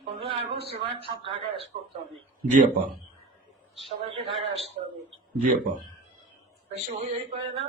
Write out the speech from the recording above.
15 August এবার সব ঢাকায় করতে হবে। জি আপা। সবাইকে ঢাকায় আসতে হবে। জি আপা। বেশি হই হই করে না।